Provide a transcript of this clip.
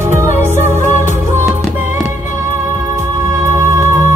Núi rất thân thuộc bên.